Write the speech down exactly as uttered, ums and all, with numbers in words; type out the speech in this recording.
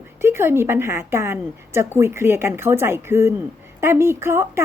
ที่เคยมีปัญหากันจะคุยเคลียร์กันเข้าใจขึ้น แต่มีเคราะห์